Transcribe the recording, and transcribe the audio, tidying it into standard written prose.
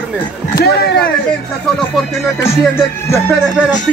Tú eres la demencia solo porque no te entienden. No esperes ver así.